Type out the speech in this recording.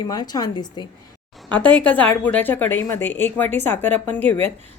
माळ छान दिसते. आता एका जाड बुडाच्या कढईमध्ये एक वाटी साखर आपण घेऊयात.